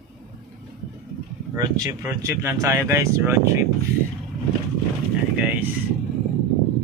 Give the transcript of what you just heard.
Road trip lang tayo guys, road trip. Yan guys.